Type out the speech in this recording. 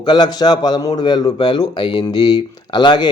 1,13,000 రూపాయలు అయ్యింది. అలాగే.